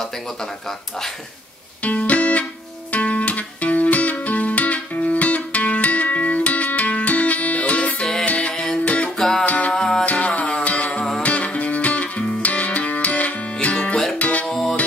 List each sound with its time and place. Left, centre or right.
1.8 s music: left
9.2 s music: centre
10.0 s music: left
14.5 s music: centre